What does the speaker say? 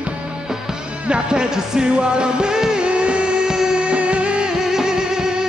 Now can't you see what I mean?